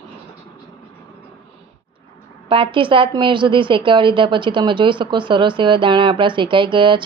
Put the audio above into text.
5થી 7 minute સુધી શેકાવા દીધા પછી તમે જોઈ શકો, સરસ એવા દાણા આપણા શેકાઈ ગયા છે.